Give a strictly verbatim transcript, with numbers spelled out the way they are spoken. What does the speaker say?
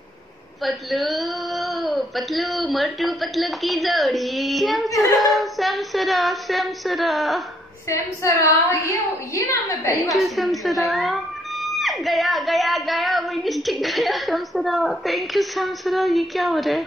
पतलू पतलू मोटू पतलू की जोड़ी। सेमसरा सेमसरा सेमसरा। सेमसरा, ये ये नाम मैं पहली बार सुन रही हूँ। सेमसरा। गया गया गया, वो मिस्टेक गया। सेमसरा, thank you सेमसरा। ये क्या हो रहा है?